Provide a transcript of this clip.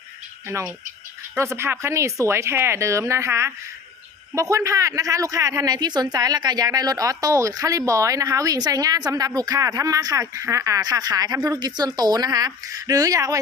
น้อง รถสภาพคันนี้สวยแท้เดิมนะคะ บ่ควรพลาดนะคะ ลูกค้าท่านไหนที่สนใจแล้วก็อยากได้รถออโต้คาริบอยนะคะ วิ่งใช้งานสำหรับลูกค้าทำมาค้าขายทำธุรกิจส่วนตัวนะคะ หรืออยากไว้